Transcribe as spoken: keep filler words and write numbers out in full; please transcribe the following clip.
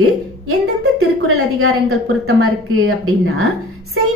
எந்தெந்த திருக்குறள் அதிகாரங்கள் பொருத்தமா இருக்கு அப்படின்னா, செய்.